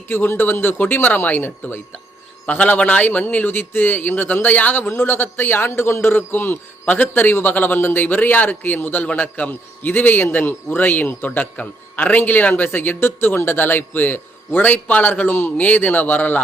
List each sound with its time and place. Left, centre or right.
0.1 s a man's voice: left